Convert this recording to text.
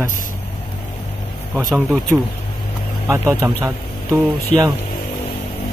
Atau jam 1 siang.